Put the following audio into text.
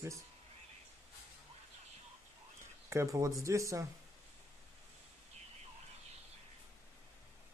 Здесь. Кэп вот здесь.